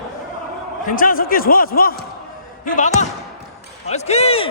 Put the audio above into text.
괜찮아, 석기 좋아 좋아. 이거 막아. 나이스 킥.